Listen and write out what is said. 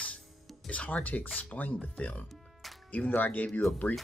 It's hard to explain the film. Even though I gave you a brief